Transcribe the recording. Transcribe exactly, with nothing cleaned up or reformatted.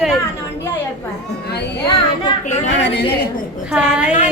Hi.